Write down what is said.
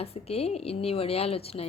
గ్లాసుకి ఇన్ని వడియాలు వచ్చినాయి.